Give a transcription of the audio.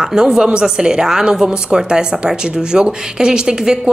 Não vamos acelerar, não vamos cortar essa parte do jogo, que a gente tem que ver.